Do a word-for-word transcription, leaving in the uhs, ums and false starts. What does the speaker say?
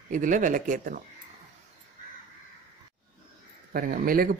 இதில் விளக்கேற்றணும். பாருங்கள், மிளகு.